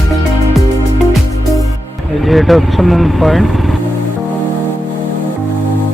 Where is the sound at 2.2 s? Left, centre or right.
Centre.